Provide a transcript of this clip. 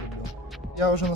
Я уже на